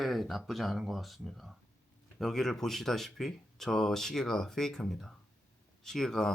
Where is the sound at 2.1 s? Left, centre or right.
Centre.